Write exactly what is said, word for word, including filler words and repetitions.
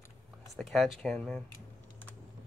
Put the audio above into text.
It's the catch can, man.